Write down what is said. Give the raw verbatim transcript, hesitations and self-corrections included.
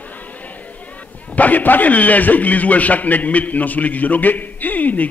Pas que, pas que les églises où chaque nègre met non sur l'église. Donc, une.